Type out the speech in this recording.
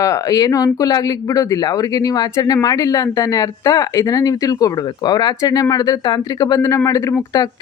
ಏನು ಅನುಕೂಲ ಆಗ್ಲಿಕ್ಕೆ ಬಿಡೋದಿಲ್ಲ. ಅವರಿಗೆ ನೀವು ಆಚರಣೆ ಮಾಡಿಲ್ಲ ಅಂತಾನೆ ಅರ್ಥ. ಇದನ್ನು ನೀವು ತಿಳ್ಕೊಬಿಡ್ಬೇಕು. ಅವ್ರು ಆಚರಣೆ ಮಾಡಿದ್ರೆ, ತಾಂತ್ರಿಕ ಬಂಧನ ಮಾಡಿದ್ರೆ ಮುಕ್ತ ಆಗ್ತಾರೆ.